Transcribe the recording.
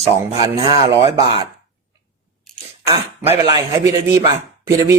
2,500 บาท อ่ะ ไม่เป็นไร ให้พี่เดวี่ไป พี่เดวี่